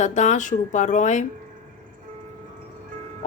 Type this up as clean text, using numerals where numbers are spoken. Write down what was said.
Das, Rupa Roy.